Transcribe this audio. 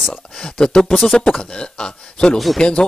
死了，这都不是说不可能啊。所以卤素偏冲。